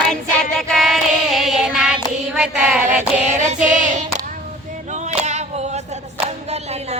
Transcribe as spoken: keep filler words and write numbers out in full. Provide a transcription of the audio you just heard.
પંચાયત કરે એના જીવતર ઝેર છે. નો આવો સત્સંગ લીલા.